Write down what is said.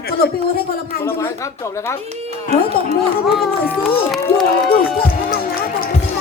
สรุปพี่อู๊ดให้คนละพัน คนละ ใช่ไหม พันครับจบเลยครับ เฮ้ยตบมือให้พูดกันหน่อยสิอยู่เฉยทำไมนะตบมือ